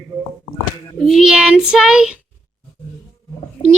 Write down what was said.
Więcej?